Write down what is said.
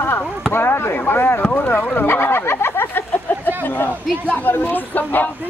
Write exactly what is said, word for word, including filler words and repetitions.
What happened? What happened? Hold up, hold up. What happened? Nah. We dropped them off.